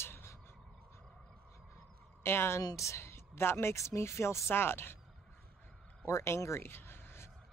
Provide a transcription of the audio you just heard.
And that makes me feel sad or angry.